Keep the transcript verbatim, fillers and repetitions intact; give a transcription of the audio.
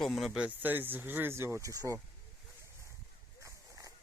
Що мене, блядь, цей згриз його чи що?